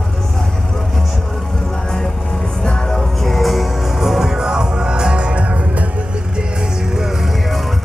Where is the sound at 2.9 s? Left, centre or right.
Centre; by 5.3 s right.